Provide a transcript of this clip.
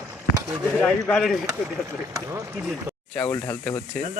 চাউল ঢালতে হচ্ছে।